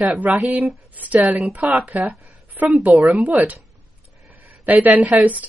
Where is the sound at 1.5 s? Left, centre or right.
Right.